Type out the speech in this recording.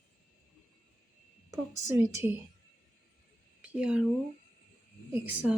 Proximity, P R O X.